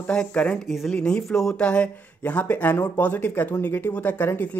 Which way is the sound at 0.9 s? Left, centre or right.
Centre.